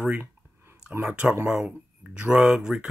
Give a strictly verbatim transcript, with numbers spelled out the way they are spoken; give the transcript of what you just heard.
I'm not talking about drug recovery.